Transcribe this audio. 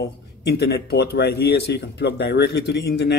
Internet port right here, so you can plug directly to the internet.